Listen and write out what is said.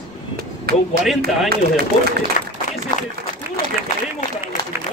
Con 40 años de aporte, ese es el futuro que queremos para los uruguayos.